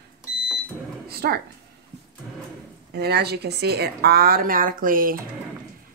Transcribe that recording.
Start. And then as you can see, it automatically